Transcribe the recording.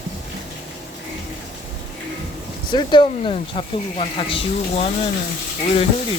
쓸데없는 좌표 구간 다 지우고 하면은 오히려 효율이.